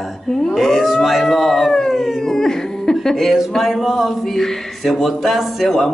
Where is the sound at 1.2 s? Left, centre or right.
Centre.